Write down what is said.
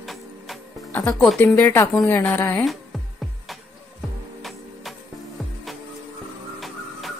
आता कोथिंबीर टाकून घेणार आहे.